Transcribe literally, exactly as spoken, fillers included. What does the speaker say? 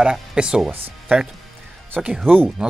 Pessoas, certo? Só que who nós